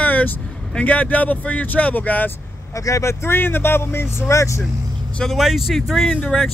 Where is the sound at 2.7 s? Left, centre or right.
Left.